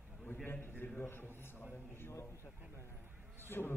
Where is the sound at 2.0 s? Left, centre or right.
Left.